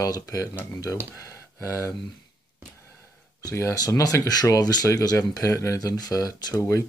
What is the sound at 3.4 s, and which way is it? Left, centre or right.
Speech, left.